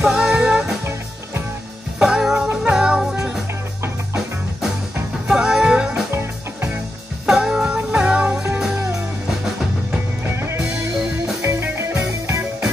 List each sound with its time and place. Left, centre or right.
0.0 s music: centre
2.0 s music: centre
5.3 s music: centre
6.1 s music: right
7.2 s music: centre
7.7 s music: centre
11.6 s music: right